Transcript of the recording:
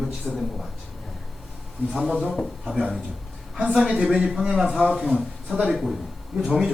직사되는 거 맞지? 그럼 3번도 답이 아니죠. 한 쌍의 대변이 평행한 사각형은 사다리꼴이다. 이건 점이죠.